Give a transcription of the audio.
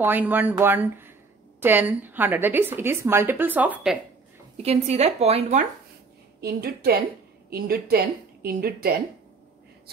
0.1, 1, 10, 100. That is, it is multiples of 10. You can see that 0.1 into 10 into 10 into 10.